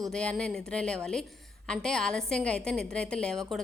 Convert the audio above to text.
ఉదయాన్నే నిద్ర లేవాలి. అంటే ఆలస్యంగా అయితే నిద్ర అయితే లేవకూడదు.